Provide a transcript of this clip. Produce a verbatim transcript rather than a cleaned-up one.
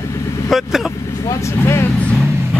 What the? Watch the fence.